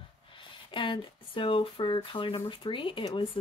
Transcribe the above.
And so for color number 3, it was